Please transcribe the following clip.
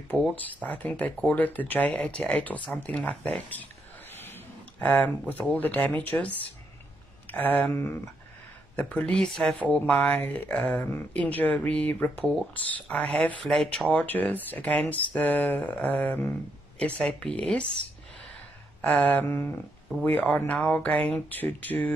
Reports. I think they call it the J88 or something like that, with all the damages. The police have all my injury reports. I have laid charges against the SAPS. We are now going to do